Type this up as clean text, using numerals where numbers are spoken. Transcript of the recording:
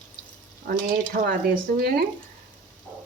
અને થવા દેશું એને.